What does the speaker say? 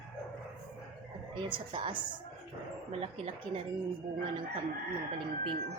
At ayan sa taas, malaki-laki na rin yung bunga ng balingbing. Oh.